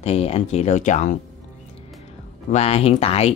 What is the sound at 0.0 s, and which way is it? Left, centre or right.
Speech, left.